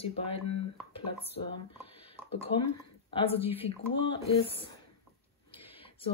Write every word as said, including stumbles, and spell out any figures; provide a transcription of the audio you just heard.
Die beiden Platz ähm, bekommen. Also die Figur ist so.